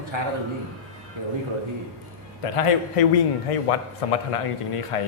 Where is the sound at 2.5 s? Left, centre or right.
Left.